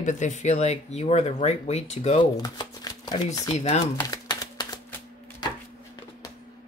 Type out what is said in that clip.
But they feel like you are the right way to go. How do you see them?